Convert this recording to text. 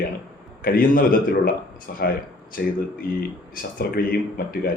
കഴിയുന്ന വിധത്തിലുള്ള സഹായം ചെയ്ത് ഈ ശസ്ത്രക്രിയയും മറ്റു കാര്യങ്ങളും.